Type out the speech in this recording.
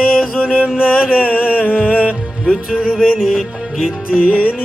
Zulümlere, götür beni gittiğin.